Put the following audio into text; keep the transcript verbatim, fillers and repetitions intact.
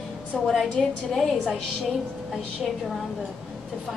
So what I did today is I shaved, I shaved around the, to find.